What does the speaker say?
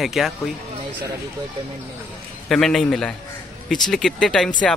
है क्या कोई? नहीं सर, अभी कोई पेमेंट नहीं हुआ। पेमेंट नहीं मिला है। पिछले कितने टाइम से आप?